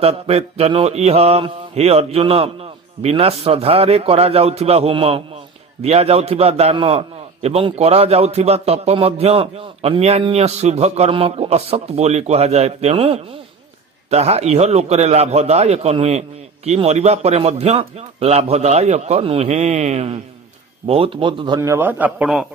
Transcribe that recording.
ତତ୍ପ୍ରେତ୍ୟନୋ ଇହ। ହେ ଅର୍ଜୁନ, ବିନା ଶ୍ରଦ୍ଧାରେ କରାଯାଉଥିବା ହୋମ, ଦିଆଯାଉଥିବା ଦାନ ଏବଂ କରାଯାଉଥିବା ତପ ମଧ୍ୟ ଅନ୍ୟାନ୍ୟ ଶୁଭ କର୍ମକୁ ଅସତ୍ ବୋଲି କୁହାଯାଏ। ତେଣୁ ତାହା ଇହ ଲୋକରେ ଲାଭଦାୟକ ନୁହେଁ କି ମରିବା ପରେ ମଧ୍ୟ ଲାଭଦାୟକ ନୁହେଁ। ବହୁତ ବହୁତ ଧନ୍ୟବାଦ ଆପଣ।